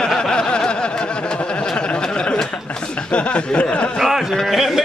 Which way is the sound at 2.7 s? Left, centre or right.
Left.